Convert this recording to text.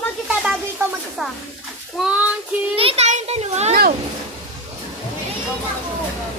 Mag-isa bago ikaw mag-isa. One, two. Hindi, tayong dalawa. No.